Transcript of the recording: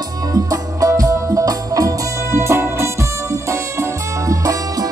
(no speech)